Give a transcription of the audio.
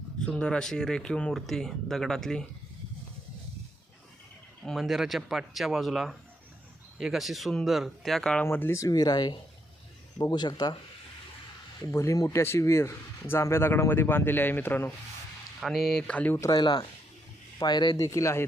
सुंदर अशी रेखीव मूर्ती दगडातली. मंदिराच्या पाठच्या बाजूला एक अशी सुंदर त्या काळामधलीच विहीर आहे, बघू शकता. भली मोठी अशी विहीर जांभ्या दगडामध्ये बांधलेली आहे मित्रांनो. आणि खाली उतरायला पायऱ्या देखील आहेत.